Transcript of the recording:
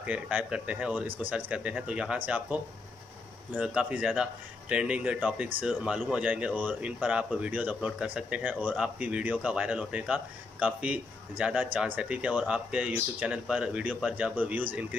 के टाइप करते हैं और इसको सर्च करते हैं तो यहाँ से आपको काफ़ी ज़्यादा ट्रेंडिंग टॉपिक्स मालूम हो जाएंगे और इन पर आप वीडियोज़ अपलोड कर सकते हैं और आपकी वीडियो का वायरल होने का काफ़ी ज़्यादा चांस है, ठीक है। और आपके यूट्यूब चैनल पर वीडियो पर जब व्यूज़ इंक्रीज।